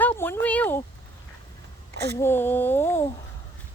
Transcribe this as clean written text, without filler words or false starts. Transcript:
หมุนวิว โอ้โห